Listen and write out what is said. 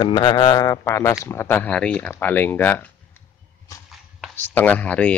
Kena panas matahari ya, paling enggak setengah hari.